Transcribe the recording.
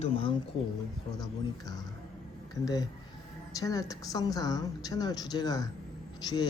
도 많고 그러다 보니까. 근데 채널 특성상 채널 주제가 주의.